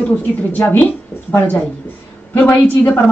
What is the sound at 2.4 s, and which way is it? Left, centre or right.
Speech, left.